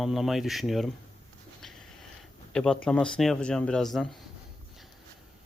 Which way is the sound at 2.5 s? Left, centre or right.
Centre.